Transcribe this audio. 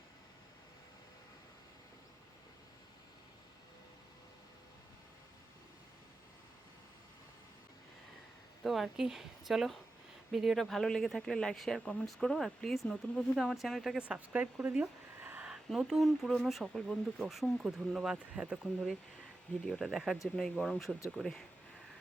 তো আর কি, চলো, ভিডিওটা ভালো লেগে থাকলে like, share, comments করো। আর প্লিজ নতুন বন্ধুরা আমার চ্যানেলটাকে সাবস্ক্রাইব করে দিও। নতুন পুরনো সকল বন্ধুকে অসংখ্য ধন্যবাদ এতক্ষণ ধরে ভিডিওটা দেখার জন্য, এই গরম সহ্য করে।